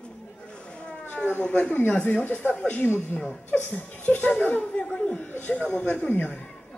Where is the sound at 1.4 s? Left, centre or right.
Left.